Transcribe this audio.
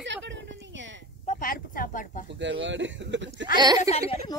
சாப்பாடு கொண்டு வந்தீங்க? இப்ப பருப்பு சாப்பாடுப்பா. கருவாடு.